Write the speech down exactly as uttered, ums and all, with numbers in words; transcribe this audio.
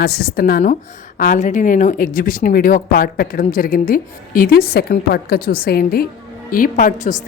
ఆశిస్తున్నాను. ఆల్రెడీ నేను exhibition video ఒక పార్ట్ పెట్టడం జరిగింది. ఇది సెకండ్ పార్ట్గా చూసేయండి. ఈ పార్ట్ చూస్తే.